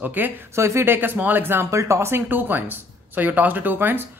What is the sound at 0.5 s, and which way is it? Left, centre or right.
Speech, right.